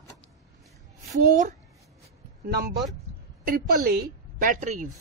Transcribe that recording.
4 number AAA batteries.